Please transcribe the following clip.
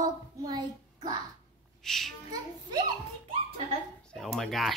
Oh my God. Shh. That's it. Say, oh my gosh.